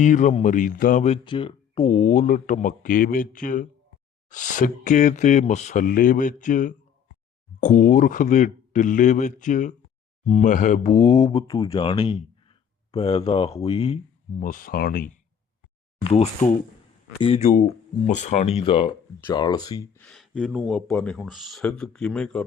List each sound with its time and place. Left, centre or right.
0.0 s speech: left
10.9 s speech: centre; by 15.2 s left
16.0 s speech: left; by 22.4 s centre